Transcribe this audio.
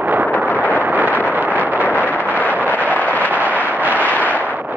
(no speech)